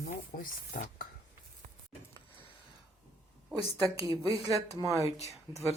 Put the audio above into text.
Ну, ось так. Ось такий вигляд мають.